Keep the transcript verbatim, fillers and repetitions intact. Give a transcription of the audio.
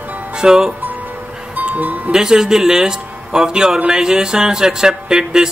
So this is the list of the organizations accepted this.